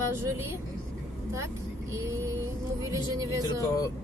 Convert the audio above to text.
Zauważyli, tak? I mówili, że nie wiedzą. Tylko.